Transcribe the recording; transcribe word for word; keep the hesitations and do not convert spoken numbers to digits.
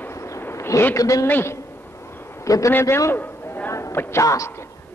एक दिन नहीं, कितने दिन? पचास दिन।